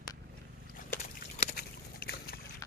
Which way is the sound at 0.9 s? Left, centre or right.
Left.